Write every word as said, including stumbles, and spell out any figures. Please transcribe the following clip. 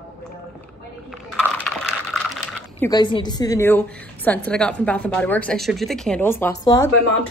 You guys need to see the new scents that I got from Bath and Body Works. I showed you the candles last vlog. My mom